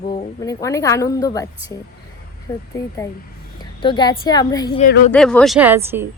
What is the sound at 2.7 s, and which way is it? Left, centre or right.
Speech, centre.